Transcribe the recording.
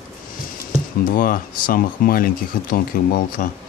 Два самых маленьких и тонких болта.